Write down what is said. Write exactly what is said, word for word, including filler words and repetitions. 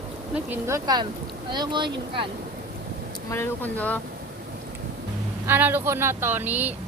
มากินด้วยกันมาเรียกว่ากินกัน มาเลยทุกคนเด้อ อ่ะเราทุกคนเนาะตอนนี้